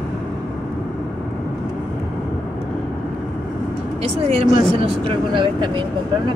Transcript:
Eso debiéramos hacer nosotros alguna vez también, comprar una